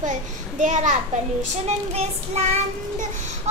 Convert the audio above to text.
There are pollution in wasteland.